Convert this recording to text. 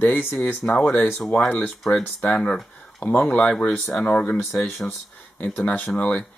DAISY is nowadays a widely spread standard among libraries and organizations internationally.